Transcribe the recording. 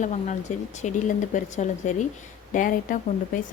வாங்கினாலும் சரி, செடியிலேருந்து பறித்தாலும் சரி, டைரெக்டாக கொண்டு போய்.